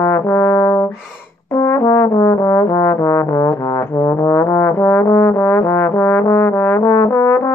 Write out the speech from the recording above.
(no speech)